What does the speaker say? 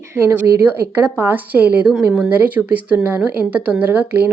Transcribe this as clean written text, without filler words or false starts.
నేను వీడియో ఎక్కడ పాస్ చేయలేదు, మీ ముందరే చూపిస్తున్నాను ఎంత తొందరగా క్లీన్.